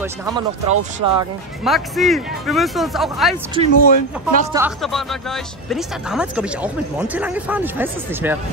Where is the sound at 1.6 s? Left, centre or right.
Centre.